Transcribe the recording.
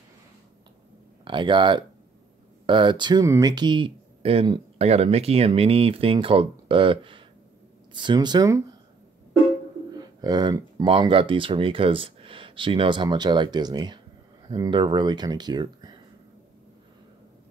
I got two Mickey and I got a Mickey and Minnie thing called Tsum Tsum. And Mom got these for me because she knows how much I like Disney. And they're really kind of cute.